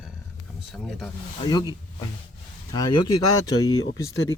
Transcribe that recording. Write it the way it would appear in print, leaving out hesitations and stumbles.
감사합니다. 아, 여기. 자, 여기가 저희 오피스텔.